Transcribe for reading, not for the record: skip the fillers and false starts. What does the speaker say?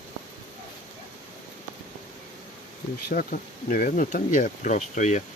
І всяко, не видно, там є, просто є.